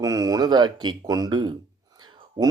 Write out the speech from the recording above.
உனதாக்கிக் கொண்டு.